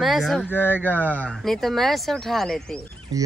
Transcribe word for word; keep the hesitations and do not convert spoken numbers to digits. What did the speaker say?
मैं जल जाएगा। नहीं तो मैं इसे उठा लेती।